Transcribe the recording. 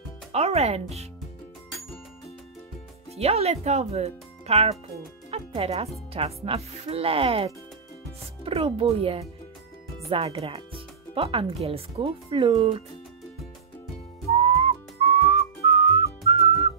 Orange. Fioletowy, purple. A teraz czas na flet. Spróbuję zagrać. Po angielsku flute.